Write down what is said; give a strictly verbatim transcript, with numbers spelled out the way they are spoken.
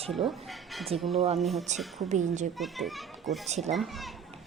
ছিল, যেগুলো আমি হচ্ছে খুবই এনজয় করতে করছিলাম।